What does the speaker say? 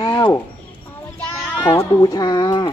า ขอบูชา